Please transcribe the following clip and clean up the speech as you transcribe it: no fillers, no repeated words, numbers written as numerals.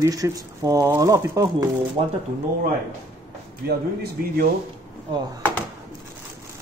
Strips. For a lot of people who wanted to know, right, we are doing this video.